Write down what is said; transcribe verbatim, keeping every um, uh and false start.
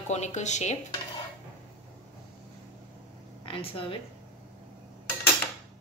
Conical shape and serve it.